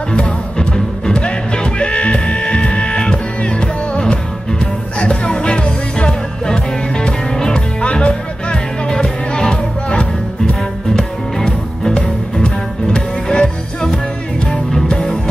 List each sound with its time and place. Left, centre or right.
0.1 s music: left